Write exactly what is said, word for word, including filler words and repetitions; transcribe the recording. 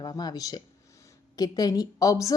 કરવામાં આવી છે કે તેની ઓબ્ઝર્વ.